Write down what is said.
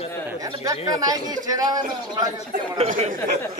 ಏನ್ ಬೆಕ್ಕ ನಾಯಿಗೆ ಸೇರಾವೇನು ಒಳಗೆ.